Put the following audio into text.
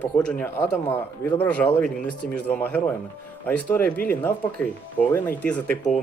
Походження Адама відображала відмінності між двома героями, а історія Біллі, навпаки, повинна йти за типовим.